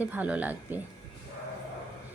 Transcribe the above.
ভালো লাগবে।